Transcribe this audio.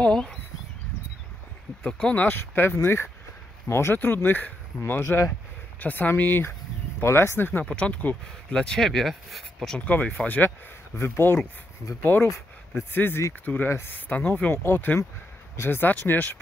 Dokonasz pewnych, może trudnych, może czasami bolesnych na początku dla ciebie, w początkowej fazie, wyborów, decyzji, które stanowią o tym, że zaczniesz